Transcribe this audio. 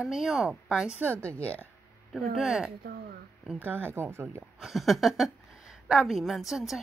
还没有白色的耶，对不对？我知道啊。你刚刚还跟我说有。蜡笔们正在。